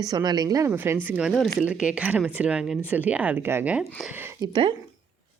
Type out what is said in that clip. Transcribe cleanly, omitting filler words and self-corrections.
சொன்னோம் இல்லைங்களா, நம்ம ஃப்ரெண்ட்ஸுங்க வந்து ஒரு சிலர் கேட்க ஆரம்பிச்சிருவாங்கன்னு சொல்லி, அதுக்காக இப்போ.